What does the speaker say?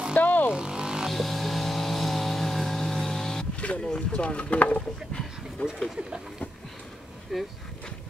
Stone. I don't know what you're trying to do. Yes.